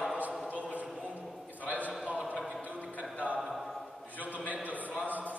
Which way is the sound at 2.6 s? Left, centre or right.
Right.